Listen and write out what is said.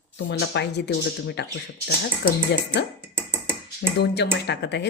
तुम्हाला पाहिजे तेवढं तुम्ही टाकू शकता, कमी जास्त. मी 2 चम्मच टाकत आहे.